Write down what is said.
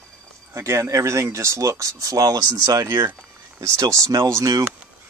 Again, everything just looks flawless inside here. It still smells new.